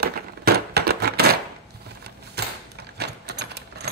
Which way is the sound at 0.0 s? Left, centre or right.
Right.